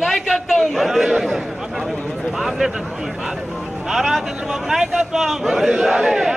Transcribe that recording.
నాయకత్వం, నారా చంద్రబాబు నాయకత్వం.